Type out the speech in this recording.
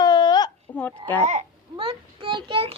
มดกัด